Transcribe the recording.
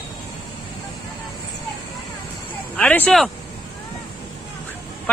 Harish.